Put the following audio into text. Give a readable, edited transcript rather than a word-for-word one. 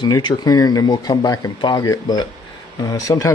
Nutri-Cleaner, and then we'll come back and fog it. But sometimes